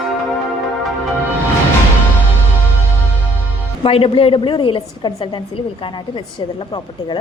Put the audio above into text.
YWIW real estate കൺസൾട്ടൻസിയിൽ വിൽക്കാനായിട്ട് register ചെയ്തിട്ടുള്ള പ്രോപ്പർട്ടികൾ.